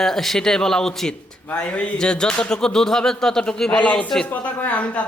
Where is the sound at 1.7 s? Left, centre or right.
Left.